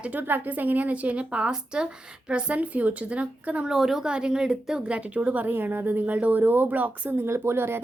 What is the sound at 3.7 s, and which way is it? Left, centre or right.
A woman's voice, centre.